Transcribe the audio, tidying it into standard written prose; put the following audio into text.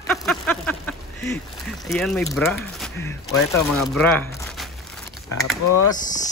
Ayan, may bra. O, ito, mga bra. Tapos,